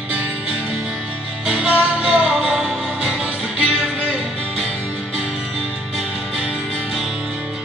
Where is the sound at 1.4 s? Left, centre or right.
Centre.